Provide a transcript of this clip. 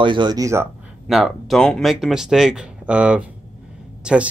All these LEDs out. Now, don't make the mistake of testing.